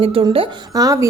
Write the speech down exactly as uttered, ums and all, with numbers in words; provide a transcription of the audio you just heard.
പറഞ്ഞിട്ടുണ്ട്. ആ.